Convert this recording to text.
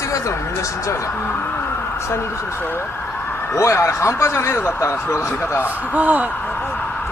てるやつらもみんな死んじゃうじゃん。下にいる人でしょ。おい、あれ半端じゃねえぞ。だってあの広がり方。すごい。